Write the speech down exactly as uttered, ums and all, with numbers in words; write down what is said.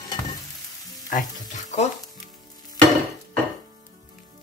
Eto tako.